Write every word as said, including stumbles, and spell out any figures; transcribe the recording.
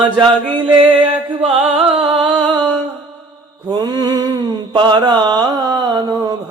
জাগিলে একবার ঘুম পাড়ানো।